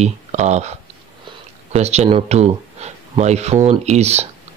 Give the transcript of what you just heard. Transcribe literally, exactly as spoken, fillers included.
Of. Question number two. My phone is.